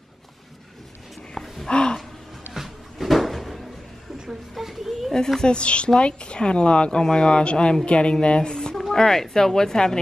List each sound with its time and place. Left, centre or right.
1.3 s gasp: centre
1.7 s gasp: left
2.5 s music: centre
4.3 s speech: centre
5.4 s speech: left
8.9 s speech: centre